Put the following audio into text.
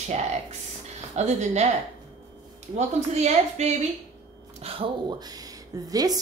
Checks. Other than that, welcome to the edge, baby. Oh, this